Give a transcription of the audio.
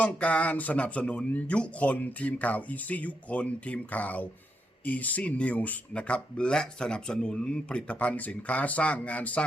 ต้องการสนับสนุนยุคนทีมข่าว Easy ยุคนทีมข่าว Easy News นะครับและสนับสนุนผลิตภัณฑ์สินค้าสร้างงานสร้าง